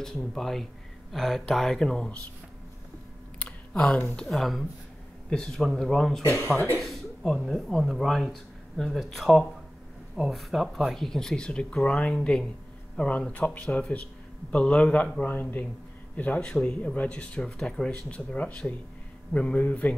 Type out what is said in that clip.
By diagonals. And this is one of the Rondswood plaques on the right, and at the top of that plaque you can see sort of grinding around the top surface. Below that grinding is actually a register of decoration, so they're actually removing.